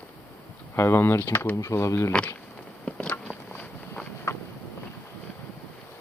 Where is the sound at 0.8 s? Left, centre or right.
Left.